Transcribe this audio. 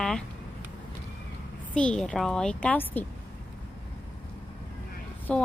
490